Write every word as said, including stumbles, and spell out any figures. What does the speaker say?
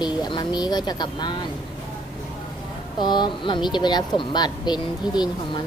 อะมามีก็จะกลับบ้าน เพราะมามีจะไปรับสมบัติเป็นที่ดินของมา